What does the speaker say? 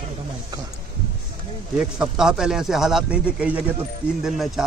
एक सप्ताह पहले ऐसे हालात नहीं थे, कई जगह तो 3 दिन में 4।